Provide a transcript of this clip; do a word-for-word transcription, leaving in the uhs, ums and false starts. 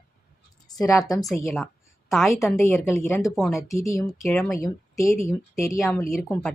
சிரார்த்தம் செய்யலாம். தாய் தந்தையர்கள் இறந்து போன திதியும் கிழமையும் தேதியும் தெரியாமல் இருக்கும்.